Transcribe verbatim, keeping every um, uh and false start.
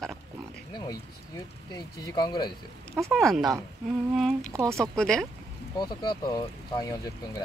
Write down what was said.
からここまで。でも言っていちじかんぐらいですよ。あ、そうなんだ。うん。高速で？高速だとさん、よんじゅっぷんぐらい。